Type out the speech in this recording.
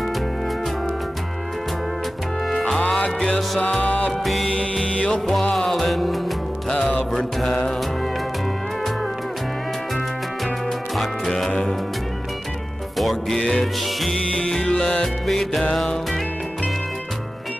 I guess I'll be a while in Tavern Town. I can't forget she let me down.